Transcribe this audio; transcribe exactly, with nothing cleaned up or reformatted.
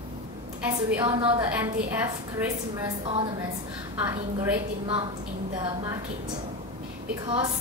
As we all know, the M D F Christmas ornaments are in great demand in the market because